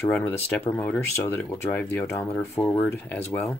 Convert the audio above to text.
To run with a stepper motor so that it will drive the odometer forward as well.